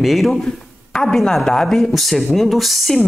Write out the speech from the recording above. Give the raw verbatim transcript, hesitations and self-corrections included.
Abinadab, o segundo, Simei.